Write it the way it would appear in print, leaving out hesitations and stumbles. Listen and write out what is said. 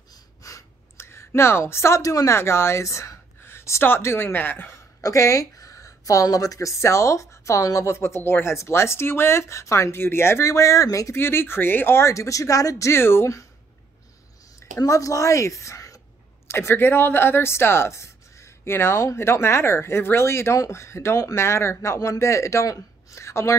No, stop doing that, guys. Stop doing that, okay? Fall in love with yourself. Fall in love with what the Lord has blessed you with. Find beauty everywhere. Make beauty. Create art. Do what you got to do. And love life. And forget all the other stuff. You know, it don't matter. It really don't matter. Not one bit. It don't. I'm learning.